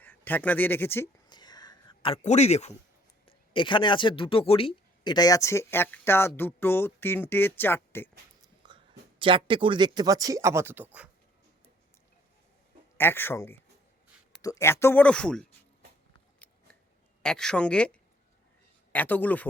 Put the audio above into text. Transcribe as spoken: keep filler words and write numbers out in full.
ঠেকনা দিয়ে রেখেছি। আর কড়ি দেখুন, এখানে আছে দুটো কড়ি, এটাই আছে একটা, দুটো, তিনটে, চারটে, চারটে কড়ি দেখতে পাচ্ছি আপাতত একসঙ্গে। তো এত বড় ফুল একসঙ্গে এতগুলো ফুল।